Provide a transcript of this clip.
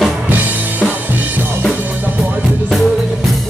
I'll see you with the boys in the school.